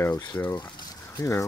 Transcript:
So, you know.